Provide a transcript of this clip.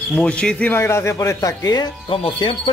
Muchísimas gracias por estar aquí, como siempre.